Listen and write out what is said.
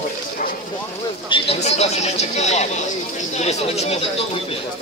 Віктор Федорович вже чекає вас. Ви ж знаєте, чого ви так довго йдете?